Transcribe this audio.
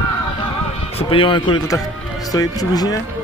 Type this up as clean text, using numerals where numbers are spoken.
Se podíváme, kolik to tak stojí přibližně.